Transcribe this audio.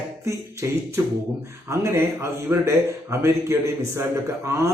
ശക്തി ക്ഷയിച്ചു പോകും. അങ്ങനെ ഇവരുടെ അമേരിക്കയുടെയും ഇസ്രായേലിന്റെ ഒക്കെ.